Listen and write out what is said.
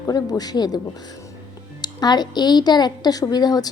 করে বসিয়ে দেবো। আর এইটার একটা সুবিধা হচ্ছে।